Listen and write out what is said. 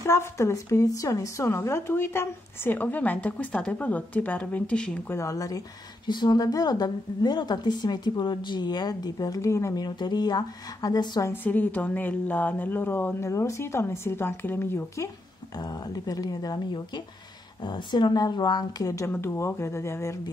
Craft le spedizioni sono gratuite se ovviamente acquistate prodotti per 25 dollari. Ci sono davvero davvero tantissime tipologie di perline, minuteria. Adesso ha inserito nel loro sito, hanno inserito anche le Miyuki, le perline della Miyuki. Se non erro anche le Gem Duo, credo di aver visto.